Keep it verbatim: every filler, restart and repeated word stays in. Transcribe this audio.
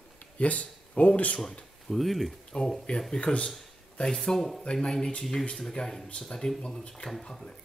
Yes, all destroyed. Really? Oh, yeah, because they thought they may need to use them again, so they didn't want them to become public.